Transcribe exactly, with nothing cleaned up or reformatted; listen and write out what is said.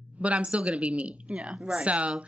But I'm still gonna be me. Yeah. Right. So.